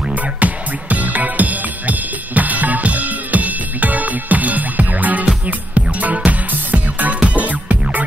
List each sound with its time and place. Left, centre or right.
0.1 s music: right